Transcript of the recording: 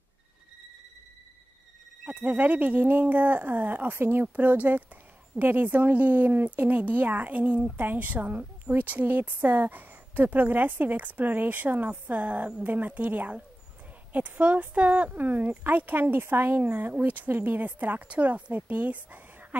At the very beginning of a new project, there is only an idea, an intention, which leads to a progressive exploration of the material. At first, I can define which will be the structure of the piece.